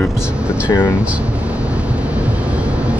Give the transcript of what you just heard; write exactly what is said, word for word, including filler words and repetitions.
The tunes.